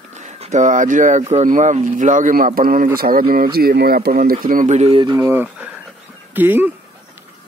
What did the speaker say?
ତ ଆଜିର ଏକ ନୂଆ ବ୍ଲଗ ମୁଁ ଆପଣମାନଙ୍କୁ ସ୍ୱାଗତ ଜଣାଉଛି। ମୁଁ ଆପଣମାନେ ଦେଖୁଛନ୍ତି ମୋ ଭିଡ଼ିଓ, ମୋ କିଙ୍ଗ।